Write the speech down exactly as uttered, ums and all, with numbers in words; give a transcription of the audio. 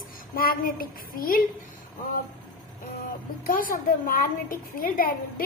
Magnetic field. Uh, uh, because of the magnetic field, there will be